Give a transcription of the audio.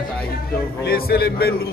Laissez les Mendou.